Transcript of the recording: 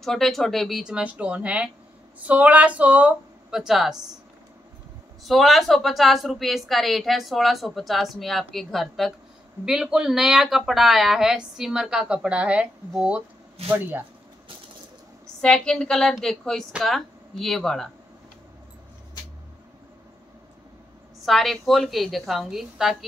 छोटे छोटे बीच में स्टोन है। 1650, 1650 रुपये इसका रेट है। 1650 में आपके घर तक। बिल्कुल नया कपड़ा आया है, सिमर का कपड़ा है, बहुत बढ़िया। सेकंड कलर देखो इसका, ये वाला। सारे खोल के ही दिखाऊंगी ताकि।